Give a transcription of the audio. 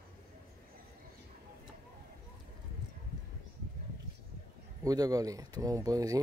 Cuida, galinha. Tomar um banhozinho.